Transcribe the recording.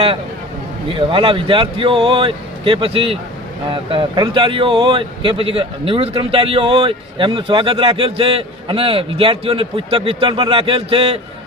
વાલા વિદ્યાર્થીઓ હોય કે પછી કર્મચારીઓ હોય કે પછી નિવૃત્ત કર્મચારીઓ હોય, એમનું સ્વાગત રાખેલ છે અને વિદ્યાર્થીઓને પુસ્તક વિતરણ પણ રાખેલ છે.